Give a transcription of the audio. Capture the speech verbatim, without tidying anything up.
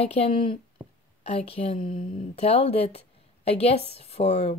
I can I can tell that I guess for.